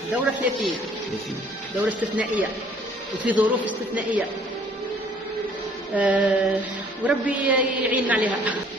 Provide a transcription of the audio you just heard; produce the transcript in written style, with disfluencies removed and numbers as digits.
دورة 30، دورة استثنائية وفي ظروف استثنائية، وربي يعيننا عليها.